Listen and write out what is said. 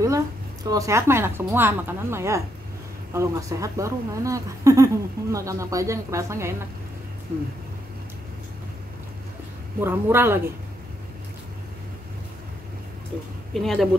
Alhamdulillah. Kalau sehat mah enak semua makanan mah ya. Kalau nggak sehat baru nggak enak. Makan apa aja yang kerasa nggak enak. Murah-murah lagi. Tuh, ini ada.